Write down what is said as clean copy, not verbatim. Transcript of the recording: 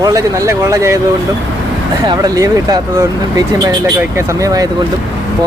College നല്ല college ആയതുകൊണ്ടും അവിടെ ലീവ് കിട്ടാത്തതുകൊണ്ടും ടീച്ചിങ് മാനുവലൊക്കെ വയ്ക്കാൻ സമയമായതുകൊണ്ടും.